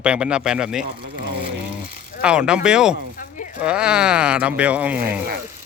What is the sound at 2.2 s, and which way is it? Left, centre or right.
Speech, centre.